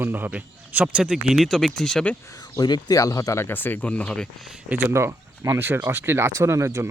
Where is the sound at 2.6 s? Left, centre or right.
Left.